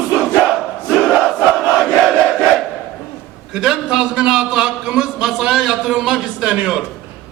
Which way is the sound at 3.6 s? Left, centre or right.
Centre.